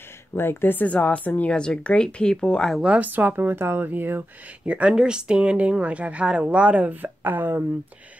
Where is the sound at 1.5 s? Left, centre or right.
Centre.